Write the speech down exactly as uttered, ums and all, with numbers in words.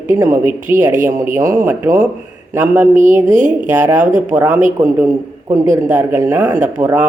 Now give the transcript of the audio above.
நம்ம வெற்றி அடைய முடியும். மற்றும் நம்ம மீது யாராவது பொறாமை கொண்டு கொண்டிருந்தார்கள்னா அந்த பொறா.